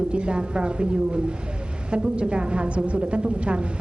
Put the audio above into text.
จินดาคราประยูร ท่านผู้บัญชาการทหารสูงสุดและท่านผู้บัญชา